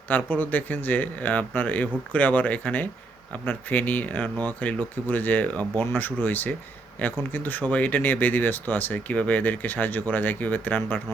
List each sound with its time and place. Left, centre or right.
0.1 s speech: left